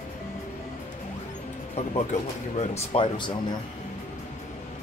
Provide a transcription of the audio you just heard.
Talk about good, let me get rid of those spiders down there.